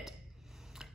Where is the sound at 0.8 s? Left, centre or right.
Centre.